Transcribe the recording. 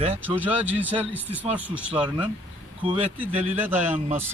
Çocuğa cinsel istismar suçlarının kuvvetli delile dayanması.